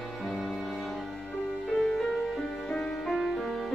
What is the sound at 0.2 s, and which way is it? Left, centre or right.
Music, centre.